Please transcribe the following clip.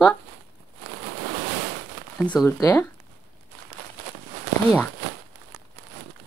안 속을 거야? 다이야.